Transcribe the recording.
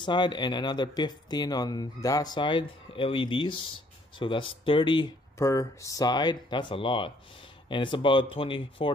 Side and another 15 on that side LEDs. So that's 30 per side. That's a lot. And it's about 24.